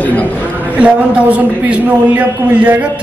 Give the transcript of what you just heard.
11,000 rupees में only आपको मिल जाएगा।